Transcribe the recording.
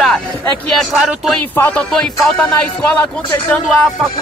É que é claro, tô em falta na escola, consertando a faculdade.